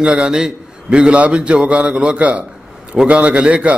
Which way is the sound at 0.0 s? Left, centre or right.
Centre.